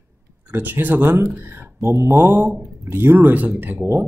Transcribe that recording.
그렇죠. 해석은 뭐뭐 리을로 해석이 되고.